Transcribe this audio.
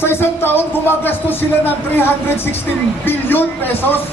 Sa isang taon, gumagastos sila ng 316 billion pesos.